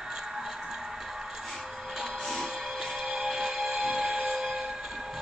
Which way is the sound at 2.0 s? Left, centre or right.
Centre.